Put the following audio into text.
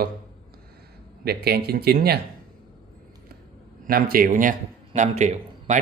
Đẹp keng 99 nha. 5 triệu nha, 5 triệu. Máy.